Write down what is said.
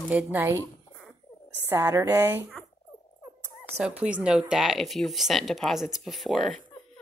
Midnight Saturday. So please note that if you've sent deposits before.